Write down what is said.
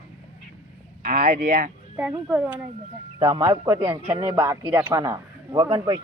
આ રહ્યા. તાર શું કરવાના એ બધા? તમારે કોઈ ટેન્શન નહીં, બાકી રાખવાના વગર પૈસા.